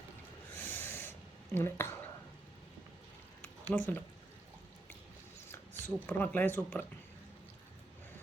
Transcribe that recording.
അങ്ങനെ രസമുണ്ട്. സൂപ്പർ മക്കളെ, സൂപ്പർ.